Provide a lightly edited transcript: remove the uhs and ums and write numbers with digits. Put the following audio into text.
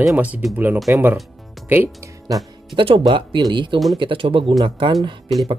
Masih di bulan November. Oke. Nah, kita coba pilih, kemudian kita coba gunakan pilih pakai.